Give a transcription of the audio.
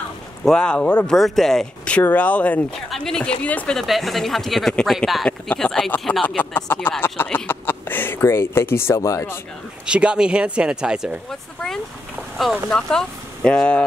Wow, what a birthday. Purell and... Here, I'm gonna give you this for the bit, but then you have to give it right back because I cannot give this to you, actually. Great, thank you so much. You're welcome. She got me hand sanitizer. What's the brand? Oh, knockoff? Yeah.